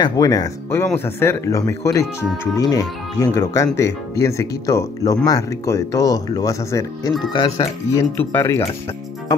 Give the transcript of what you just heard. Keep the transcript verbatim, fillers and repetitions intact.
Buenas, buenas, hoy vamos a hacer los mejores chinchulines bien crocantes, bien sequitos, los más ricos de todos, lo vas a hacer en tu casa y en tu parrigasa.